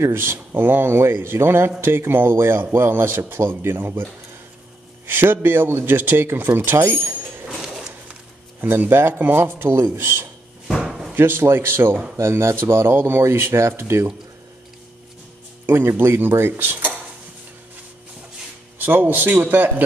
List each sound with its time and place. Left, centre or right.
0.0 s a man's voice: right
5.9 s a man's voice: right
7.4 s a sound: centre
8.5 s a man's voice: right
10.8 s slam: centre
11.1 s a man's voice: right
15.6 s speech: right
18.8 s speech: right